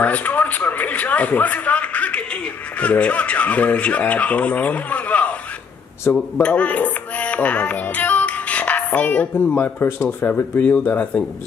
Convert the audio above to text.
Okay. There's an ad going on. So, but I will, oh my god. I'll open my personal favorite video that I think.